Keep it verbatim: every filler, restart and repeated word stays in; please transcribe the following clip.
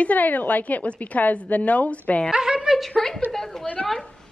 The reason I didn't like it was because the noseband. I had my drink without the lid on.